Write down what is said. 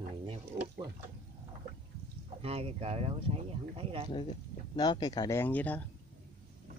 Này neo út quá. Hai cái cờ đâu có thấy, không thấy ra. Đó, cây cờ đen dưới đó.